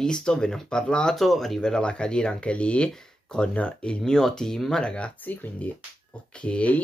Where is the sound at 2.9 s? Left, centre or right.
Centre.